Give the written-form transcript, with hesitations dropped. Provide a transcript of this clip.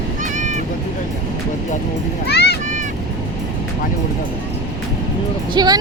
ही भरती काही नाही, भरती अजून ओढी नाही आली. पाणी ओढतात. शिवण.